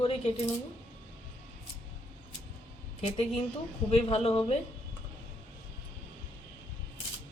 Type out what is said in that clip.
করে কেটে নেব। খেতে কিন্তু খুবই ভালো হবে।